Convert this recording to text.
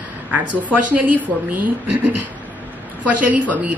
And so fortunately for me,